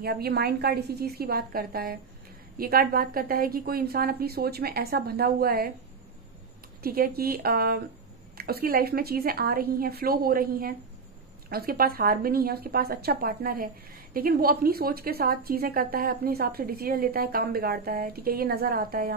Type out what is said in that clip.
अब ये mind card इसी चीज की बात करता है। ये कार्ड बात करता है कि कोई इंसान अपनी सोच में ऐसा बंधा हुआ है, ठीक है, कि उसकी लाइफ में चीजें आ रही हैं, फ्लो हो रही हैं, उसके पास हार्मनी है, उसके पास अच्छा पार्टनर है, लेकिन वो अपनी सोच के साथ चीजें करता है, अपने हिसाब से डिसीजन लेता है, काम बिगाड़ता है, ठीक है, ये नजर आता है।